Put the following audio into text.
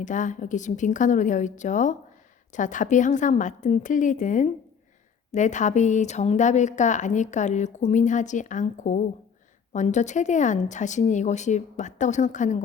여기 지금 빈칸으로 되어 있죠. 자, 답이 항상 맞든 틀리든 내 답이 정답일까 아닐까를 고민하지 않고 먼저 최대한 자신이 이것이 맞다고 생각하는